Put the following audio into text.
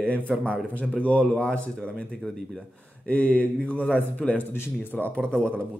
È infermabile, fa sempre gol o assist, è veramente incredibile. E Nico Gonzalez il più lesto di sinistra, a porta vuota la butta.